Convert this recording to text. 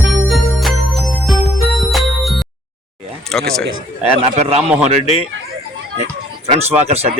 Okay sir. నా పేరు Rammohan Reddy, friends walkers.